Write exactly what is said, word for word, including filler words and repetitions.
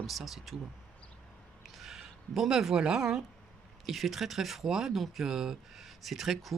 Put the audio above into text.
Comme ça, c'est tout. Hein. Bon ben voilà, hein. Il fait très très froid, donc euh, c'est très cool.